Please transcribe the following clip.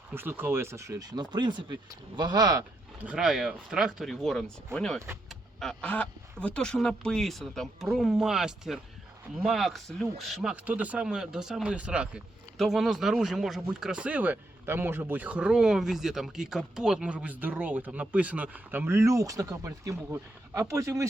Тому що тут колеса ширші. Ну, в принципі, вага грає в тракторі в оранці, поняли? А вот то, що написано, там, промастер, Макс, Люкс, Шмакс, то до самої сраки. То воно знаружи може бути красиве, там може бути хром везде, там такий капот може бути здоровий, там написано там люкс на капоті, таким буквою. А потім ви